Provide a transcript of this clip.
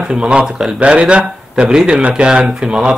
في المناطق الباردة، تبريد المكان في المناطق.